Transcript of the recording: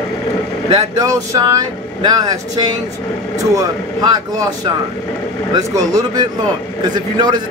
That dull shine now has changed to a high gloss shine. Let's go a little bit long, because if you notice